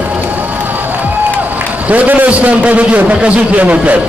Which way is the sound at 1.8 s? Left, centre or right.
Right.